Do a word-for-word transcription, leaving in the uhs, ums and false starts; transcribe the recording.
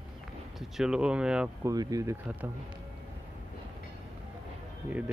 तो चलो मैं आपको वीडियो दिखाता हूँ। ये।